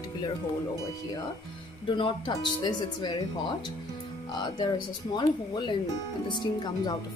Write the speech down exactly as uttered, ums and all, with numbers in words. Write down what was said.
Particular hole over here. Do not touch this, it's very hot. Uh, there is a small hole and the steam comes out of